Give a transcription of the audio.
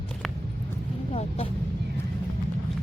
Ano to?